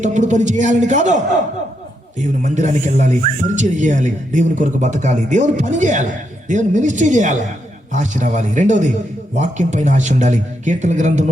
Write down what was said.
తప్పుడు పని చేయాలని కాదు, దేవుని మందిరానికి వెళ్ళాలి, పరిచయం చేయాలి, దేవుని కొరకు బతకాలి, దేవుని పని చేయాలి, దేవుని మినిస్ట్రీ చేయాలి, ఆశ రావాలి. రెండోది వాక్యం పైన ఆశ ఉండాలి. కీర్తన గ్రంథం.